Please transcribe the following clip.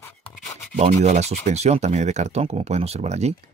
Va unido a la suspensión, también es de cartón, como pueden observar allí.